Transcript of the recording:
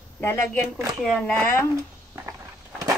Lalagyan ko siya ng